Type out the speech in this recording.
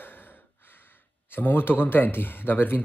Siamo molto contenti di aver vinto.